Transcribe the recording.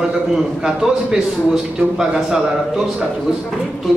Com 14 pessoas que tem que pagar salário a todos os 14,